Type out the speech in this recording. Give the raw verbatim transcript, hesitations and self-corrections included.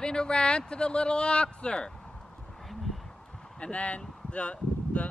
Around to the little oxer. And then the the.